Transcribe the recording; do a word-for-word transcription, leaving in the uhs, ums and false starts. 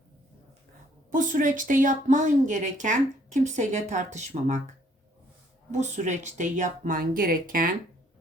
Bu süreçte yapman gereken kimseyle tartışmamak. Bu süreçte yapman gereken.